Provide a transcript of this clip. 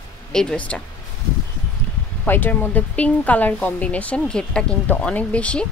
এই ড্রেসটা হোয়াইটের মধ্যে pink colour combination, ঘেরটা কিন্তু অনেক বেশি।